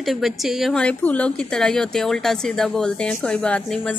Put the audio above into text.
बच्चे ये हमारे फूलों की तरह ही होते हैं, उल्टा सीधा बोलते हैं, कोई बात नहीं।